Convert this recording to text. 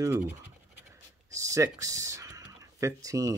2, 6, 15.